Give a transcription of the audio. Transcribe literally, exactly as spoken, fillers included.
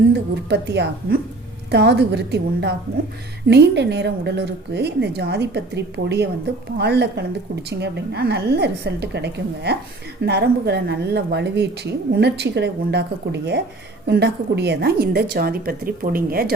விந்து உற்பத்தியாகும், தாது விருத்தி உண்டாகும். நீண்ட நேரம் உடலுக்கு இந்த ஜாதிபத்திரி பொடியை வந்து பாலில் கலந்து குடிச்சிங்க அப்படின்னா நல்ல ரிசல்ட்டு கிடைக்குங்க. நரம்புகளை நல்லா வலுவேற்றி உணர்ச்சிகளை உண்டாக்கக்கூடிய உண்டாக்கக்கூடியதான் இந்த ஜாதிபத்திரி பொடிங்க.